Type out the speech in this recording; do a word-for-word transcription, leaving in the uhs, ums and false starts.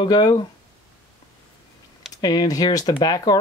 Logo. And here's the back